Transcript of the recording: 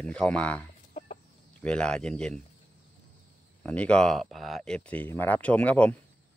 เข้ามา เวลาเย็นๆวันนี้ก็พา FC มารับชมครับผม